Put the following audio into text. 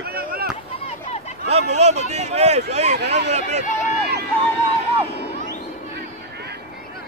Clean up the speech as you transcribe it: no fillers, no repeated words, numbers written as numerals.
Vamos, vamos, eso, ahí, ganando la pelota.